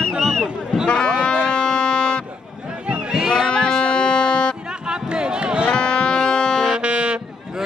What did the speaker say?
Yabasha gufatira APR.